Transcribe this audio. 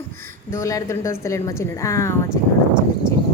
దోలాడుతుంటే వస్తలేడు మా చిన్నోడు. మా చిన్నోడు వచ్చిండు.